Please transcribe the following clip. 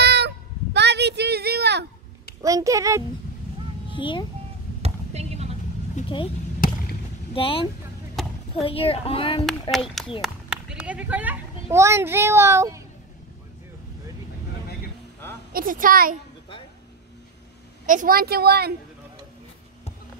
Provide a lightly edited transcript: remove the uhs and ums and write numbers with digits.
Bobby 2-0. When can I here? Thank you, Mama. Okay. Then put your arm right here. Did you guys record that? 1-0. It's a tie. It's 1-1.